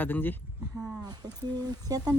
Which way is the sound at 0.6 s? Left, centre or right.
Centre.